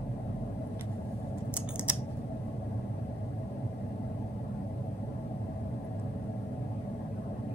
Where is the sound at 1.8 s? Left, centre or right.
Centre.